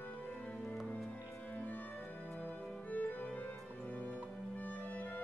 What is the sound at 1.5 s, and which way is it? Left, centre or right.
Music, left.